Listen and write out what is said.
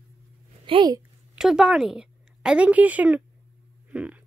Hey, Toy Bonnie, I think you should...